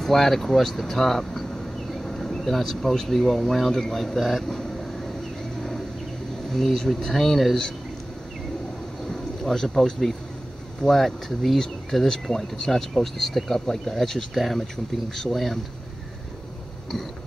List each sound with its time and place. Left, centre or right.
0.0 s speech: centre
6.5 s speech: centre
9.1 s a sound: centre
10.9 s speech: centre